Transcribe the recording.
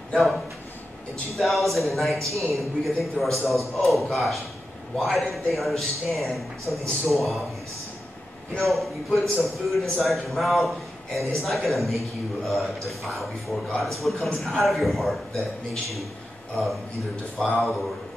Now, in 2019, we can think to ourselves, oh gosh, why didn't they understand something so obvious? You know, you put some food inside your mouth, and it's not going to make you defiled before God. It's what comes out of your heart that makes you either defiled or